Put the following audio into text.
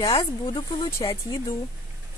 Сейчас буду получать еду.